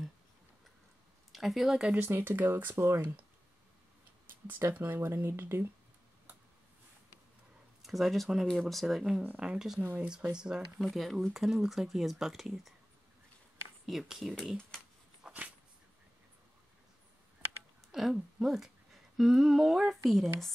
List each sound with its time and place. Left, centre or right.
1.3 s speech: centre
2.0 s speech: right
4.3 s speech: right
7.8 s speech: centre
9.4 s speech: centre
10.8 s speech: centre
13.8 s speech: centre
15.2 s dog: centre
17.9 s speech: centre